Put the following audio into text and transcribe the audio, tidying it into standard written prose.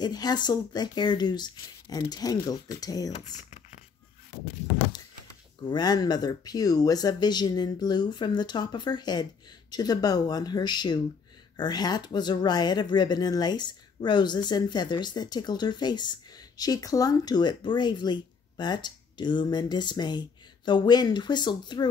It hassled the hairdos and tangled the tails. Grandmother Pew was a vision in blue from the top of her head to the bow on her shoe. Her hat was a riot of ribbon and lace, roses and feathers that tickled her face. She clung to it bravely, but doom and dismay. The wind whistled through.